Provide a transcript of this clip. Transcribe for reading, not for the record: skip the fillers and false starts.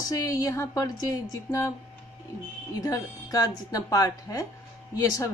से यहाँ पर जो जितना इधर का जितना पार्ट है ये सब।